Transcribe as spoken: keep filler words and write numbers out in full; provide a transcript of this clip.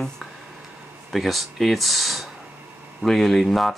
because it's really not.